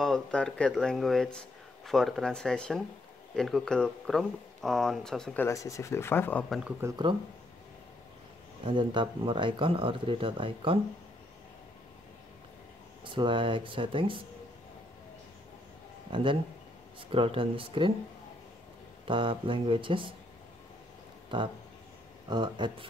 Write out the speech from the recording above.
Target language for translation in Google Chrome on Samsung Galaxy Z Flip 5. Open Google Chrome and then tap more icon or three dot icon, select settings, and then scroll down the screen, tap languages, tap add.